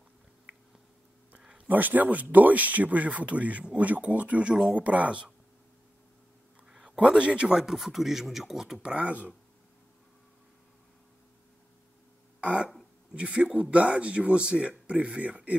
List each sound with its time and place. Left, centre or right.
1.7 s speech: right; by 4.7 s centre
4.7 s speech: right
7.1 s speech: right
9.0 s speech: right
12.4 s throat clearing: right
13.1 s speech: right